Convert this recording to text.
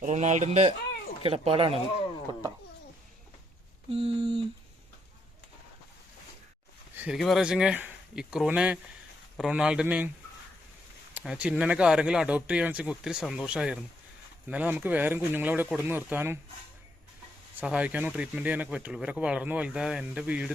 റൊണാൾഡിന്റെ കിടപ്പാടാണത്, കൊട്ട. ശരിക്കും പറയാ ഇക്രൂനെ റൊണാൾഡിനെ ചിന്നനൊക്കെ ആരെങ്കിലും അഡോപ്റ്റ് ചെയ്യാന്ന് വെച്ചെങ്കിൽ ഒത്തിരി സന്തോഷമായിരുന്നു. എന്നാലും നമുക്ക് വേറെ കുഞ്ഞുങ്ങളെ ഇവിടെ കൊടുന്ന് നിർത്താനും സഹായിക്കാനും ട്രീറ്റ്മെൻറ്റ് ചെയ്യാനൊക്കെ പറ്റുള്ളൂ. ഇവരൊക്കെ വളർന്നു വലുതായ എന്റെ വീട്.